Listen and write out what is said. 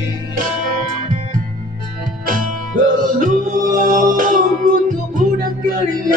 Belum kutu budak.